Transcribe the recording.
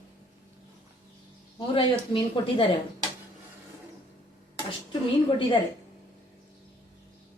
150 ಮೀನು ಕೊಟ್ಟಿದ್ದಾರೆ ಅವರು, ಅಷ್ಟು ಮೀನು ಕೊಟ್ಟಿದ್ದಾರೆ.